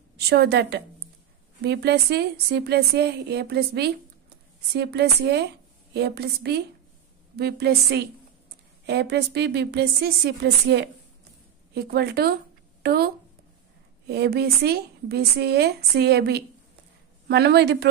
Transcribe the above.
Show that B plus C, C plus A, A plus B, C plus A, A plus B, B plus C, A plus B, B plus C, C plus A equal to 2 ABC, BCA, CAB. మనము ఇది.